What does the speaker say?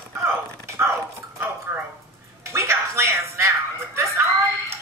Oh, girl. We got plans now. With this eye,